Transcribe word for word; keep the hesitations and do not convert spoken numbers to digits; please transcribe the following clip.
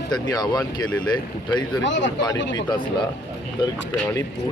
त्यांनी आवाहन केलेलं आहे, कुठेही जरी तुम्ही पाणी पित असला तर पाणी पूर्ण.